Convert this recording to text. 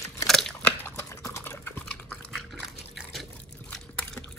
(no speech)